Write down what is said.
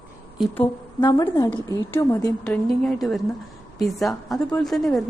ഇപ്പോൾ നമ്മുടെ നാട്ടിൽ ഏറ്റവും അധികം ട്രെൻഡിങ് ആയിട്ട് വരുന്ന പിസ്സ, അതുപോലെ തന്നെ വരുന്ന.